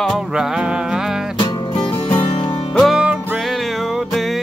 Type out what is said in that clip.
Alright. Oh, rainy old day.